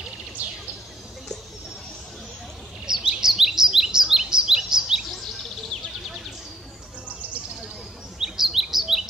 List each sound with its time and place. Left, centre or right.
0.4 s bird: right
2.9 s chirp: centre
5.1 s bird: centre
8.2 s chirp: centre